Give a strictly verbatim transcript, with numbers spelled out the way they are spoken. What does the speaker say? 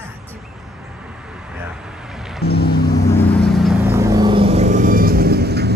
Yeah.